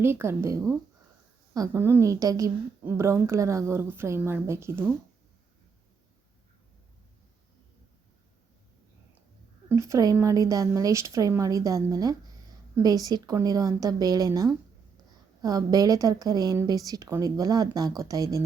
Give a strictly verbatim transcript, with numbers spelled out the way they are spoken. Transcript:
ಕರಿಬೇವು ಹಾಕ್ಕೊಂಡು ನೀಟಾಗಿ ಬ್ರೌನ್ ಕಲರ್ ಆಗೋವರೆಗೂ ಫ್ರೈ ಮಾಡಬೇಕಿದು. ಫ್ರೈ ಮಾಡಿದ್ದಾದಮೇಲೆ, ಇಷ್ಟು ಫ್ರೈ ಮಾಡಿದ್ದಾದಮೇಲೆ ಬೇಯಿಸಿಟ್ಕೊಂಡಿರೋ ಅಂಥ ಬೇಳೆನ, ಬೇಳೆ ತರಕಾರಿ ಏನು ಬೇಯಿಸಿಟ್ಕೊಂಡಿದ್ವಲ್ಲ ಅದನ್ನ ಹಾಕೋತಾ ಇದ್ದೀನಿ.